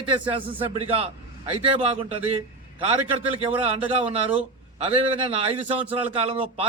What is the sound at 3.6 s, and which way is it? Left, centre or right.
A man's voice, right.